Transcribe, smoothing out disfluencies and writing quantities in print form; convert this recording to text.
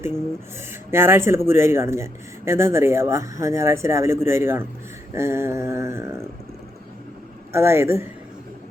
ഞായറാഴ്ച ചിലപ്പോൾ ഗുരുവായൂർ കാണും ഞാൻ. എന്താണെന്നറിയാമോ, ഞായറാഴ്ച രാവിലെ ഗുരുവായൂർ കാണും. അതായത്.